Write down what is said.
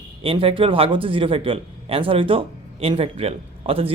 N factorial ভাগ হচ্ছে zero factorial, answer হইতো এন ফ্যাক্টোরিয়াল, অর্থাৎ।